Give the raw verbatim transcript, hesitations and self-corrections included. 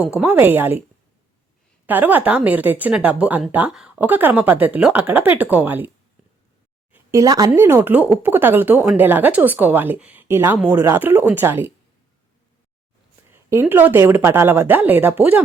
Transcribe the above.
కుంకుమ వేయాలి. తరువాత మీరు తెచ్చిన డబ్బు అంతా ఒక క్రమ పద్ధతిలో అక్కడ పెట్టుకోవాలి. ఇలా అన్ని నోట్లు ఉప్పుకు తగులుతూ ఉండేలాగా చూసుకోవాలి. ఇలా మూడు రాత్రులు ఉంచాలి. ఇంట్లో దేవుడి పటాల వద్ద లేదా పూజ.